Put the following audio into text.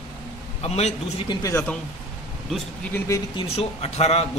अब मैं दूसरी पिन पे जाता हूँ, दूसरी पिन पे भी 318।